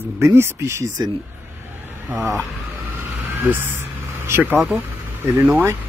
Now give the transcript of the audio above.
Many species in this Chicago, Illinois.